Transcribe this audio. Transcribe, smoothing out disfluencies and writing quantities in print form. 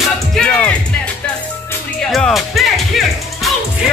Again at the studio. Yo. Back here.